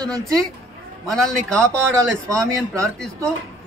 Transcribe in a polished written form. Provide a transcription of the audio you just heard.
నుంచి మనల్ని కాపాడాలి స్వామి అని ప్రార్థిస్తూ.